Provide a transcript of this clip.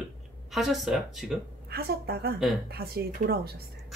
하셨어요, 지금? 하셨다가 네. 다시 돌아오셨어요.